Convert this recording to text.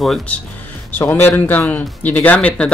Volts. So kung meron kang ginagamit na